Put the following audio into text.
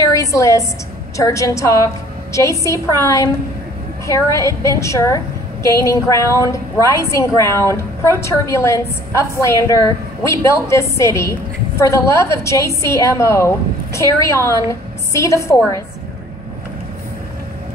Mary's List, Turgeon Talk, JC Prime, Para Adventure, Gaining Ground, Rising Ground, Pro Turbulence, Uplander, We Built This City, For the Love of JCMO, Carry On, See the Forest.